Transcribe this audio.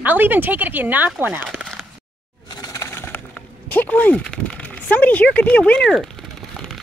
I'll even take it if you knock one out. Pick one. Somebody here could be a winner.